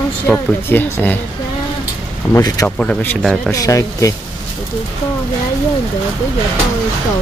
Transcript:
Có bự chia muốn chọc vào đây sẽ đợi tao sai kê.